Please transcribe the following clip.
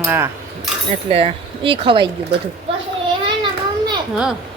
હા, એટલે એ ખવાઈ ગયું બધું. પછી હે ને મમ્મી. હા.